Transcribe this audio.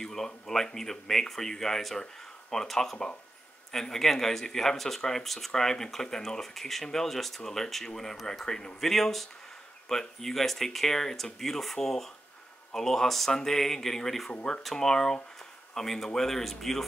You would like me to make for you guys or want to talk about. And again, guys, if you haven't subscribed, subscribe and click that notification bell just to alert you whenever I create new videos. But you guys take care. It's a beautiful Aloha Sunday, getting ready for work tomorrow. I mean, the weather is beautiful.